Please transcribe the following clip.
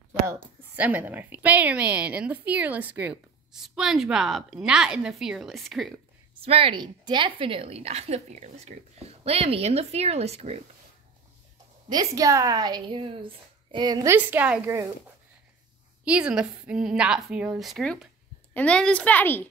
Well, some of them are fearless. Spider-Man in the Fearless group. SpongeBob, not in the Fearless group. Smarty, definitely not in the Fearless group. Lambie in the Fearless group. This guy who's in this guy group. He's in the not Fearless group. And then there's Fatty.